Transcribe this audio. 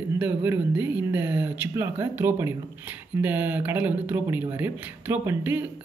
இந்த இவர் வந்து இந்த சிப்லாக்கை த்ரோ பண்ணிடணும். இந்த கடலை வந்து த்ரோ பண்ணிடுவார். த்ரோ பண்ணிட்டு.